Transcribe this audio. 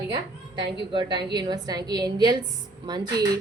Thank you God, thank you universe, thank you angels. మంచి.